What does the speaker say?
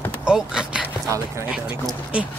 Oh. Ollie, can I get the honeycomb?